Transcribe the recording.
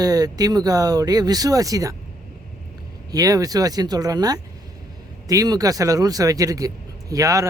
திமுகவுடைய விசுவாசி தான். ஏன் விசுவாசின்னு சொல்கிறேன்னா, திமுக சில ரூல்ஸை வச்சுருக்கு. யார்